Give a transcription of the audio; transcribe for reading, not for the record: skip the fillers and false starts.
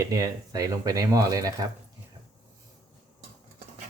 เนี่ยใส่ลงไปในหม้อเลยนะครับ